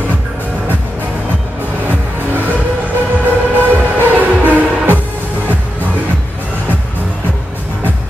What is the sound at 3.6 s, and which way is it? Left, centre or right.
Music, right.